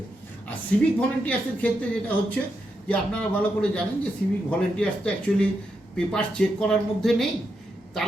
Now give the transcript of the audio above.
আর civic ভলেন্টিয়ার্সের ক্ষেত্রে যেটা হচ্ছে যে আপনারা ভালো করে জানেন যে সিভিক ভলেন্টিয়ার্স তো actually paper check করার মধ্যে নেই। তারা।